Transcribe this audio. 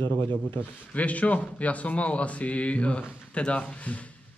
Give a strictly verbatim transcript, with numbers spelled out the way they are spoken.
Alebo tak. Vieš čo, ja som mal asi, mm. teda...